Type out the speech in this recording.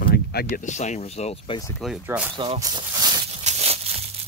And I get the same results. Basically, it drops off.